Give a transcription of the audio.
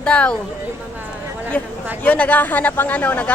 Daw. Yung mga wala nang budget. Yun, naghahanap ang ano,